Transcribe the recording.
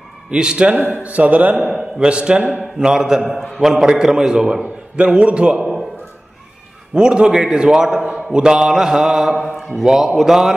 Eastern, southern, western, northern. One parikrama is over. Then Urdhva. Urdhva gate is what? Udanaha. Udana.